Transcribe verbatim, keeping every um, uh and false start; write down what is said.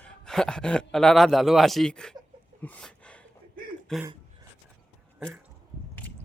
અને આ રાધાનો આશિક.